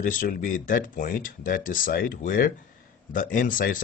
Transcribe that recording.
Resistor will be that point, that is side where the n sides.